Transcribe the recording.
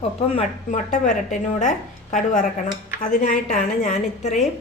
ഒപ്പം മുട്ട പുരട്ടിനൂടെ കടുവറക്കണം. അതിനായിട്ടാണ് ഞാൻ ഇത്രയും.